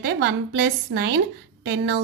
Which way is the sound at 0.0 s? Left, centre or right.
Right.